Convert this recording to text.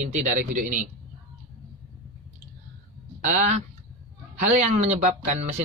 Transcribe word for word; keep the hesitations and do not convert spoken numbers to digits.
Inti dari video ini. Uh, hal yang menyebabkan mesin